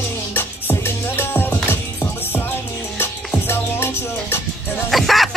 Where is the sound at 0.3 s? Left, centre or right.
Left.